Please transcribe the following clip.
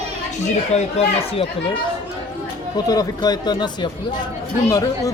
Çizili kayıtlar nasıl yapılır? Fotoğrafik kayıtlar nasıl yapılır? Bunları